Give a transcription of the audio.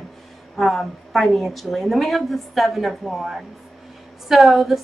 financially. And then we have the Seven of Wands. So the